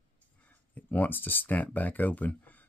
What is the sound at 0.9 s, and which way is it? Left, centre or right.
Speech, left.